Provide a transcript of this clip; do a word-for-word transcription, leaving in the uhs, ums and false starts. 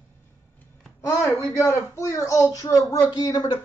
All right, we've got a Fleer Ultra Rookie number to